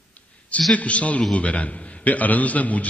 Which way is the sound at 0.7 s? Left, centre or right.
Left.